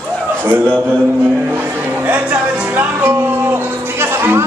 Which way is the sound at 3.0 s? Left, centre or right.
Right.